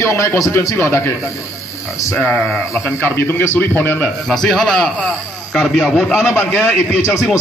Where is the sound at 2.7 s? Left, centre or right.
Left.